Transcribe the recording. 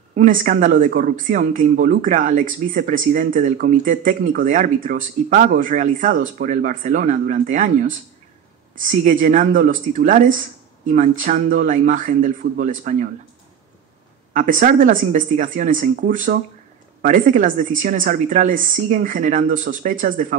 Un escándalo de corrupción que involucra al ex vicepresidente del Comité Técnico de Árbitros y pagos realizados por el Barcelona durante años, sigue llenando los titulares y manchando la imagen del fútbol español. A pesar de las investigaciones en curso, parece que las decisiones arbitrales siguen generando sospechas de